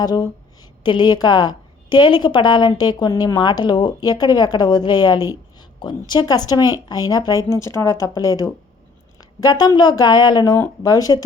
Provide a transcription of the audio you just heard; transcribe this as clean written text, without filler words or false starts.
తెలియక తేలిక పడాలంటే కొన్ని మాటలు ఎక్కడివి అక్కడ వదిలేయాలి. కొంచెం కష్టమే అయినా ప్రయత్నించడంలో తప్పలేదు. గతంలో గాయాలను భవిష్యత్తు.